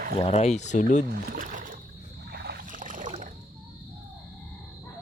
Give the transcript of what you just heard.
Waray sulod.